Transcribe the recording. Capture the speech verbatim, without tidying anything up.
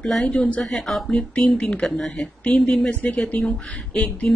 Apply जो सा है आपने तीन दिन करना है। तीन दिन मैं इसलिए कहती हूँ, एक दिन।